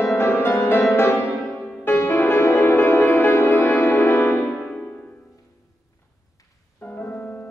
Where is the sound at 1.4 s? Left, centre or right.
Centre.